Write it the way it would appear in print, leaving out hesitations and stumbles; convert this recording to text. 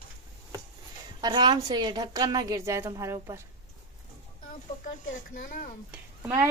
आराम से, ये ढक्कन ना गिर जाए तुम्हारे ऊपर। पकड़ के रखना ना। मैं।